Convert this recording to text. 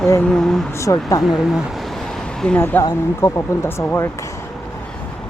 Ayan yung short tunnel na dinadaanan ko papunta sa work.